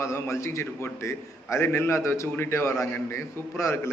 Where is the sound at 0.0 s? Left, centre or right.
Left.